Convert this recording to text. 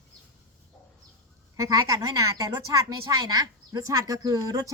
คล้ายๆกับน้อยนาแต่รสชาติไม่ใช่นะ รสชาติก็คือรส